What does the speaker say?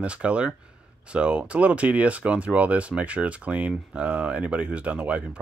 This color. So it's a little tedious going through all this and make sure it's clean. Anybody who's done the wiping